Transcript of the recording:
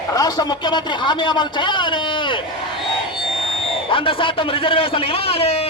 రాష్ట్ర ముఖ్యమంత్రి హామీ అమలు చేయాలి. 100% రిజర్వేషన్ ఇవ్వాలి.